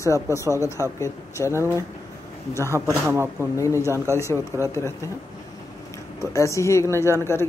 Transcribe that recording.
से आपका स्वागत है आपके चैनल में, जहां पर हम आपको नई नई जानकारी से अवगत कराते रहते हैं। तो ऐसी ही एक नई जानकारी।